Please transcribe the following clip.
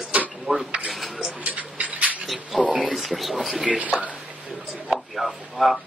Tomorrow could be another state. So please, once again, on behalf of her.